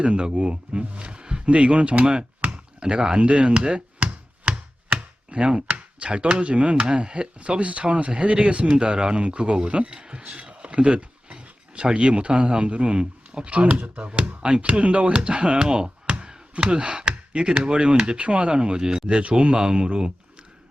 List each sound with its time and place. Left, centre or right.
0.0 s speech: right